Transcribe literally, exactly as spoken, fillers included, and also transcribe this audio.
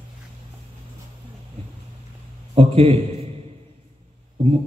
Okey.